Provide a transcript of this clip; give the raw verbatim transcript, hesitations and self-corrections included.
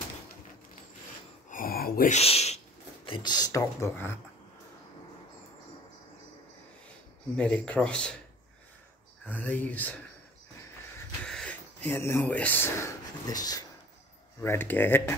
Oh, I wish they'd stop that. Made it cross. And these, you notice this red gate.